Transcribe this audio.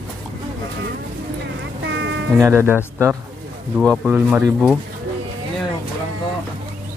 Ini ada daster 25.000. Ini pulang kok.